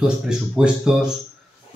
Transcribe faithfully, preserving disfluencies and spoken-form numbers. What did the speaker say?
Presupuestos.